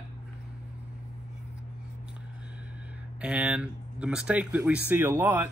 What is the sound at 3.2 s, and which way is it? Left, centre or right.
Speech, centre.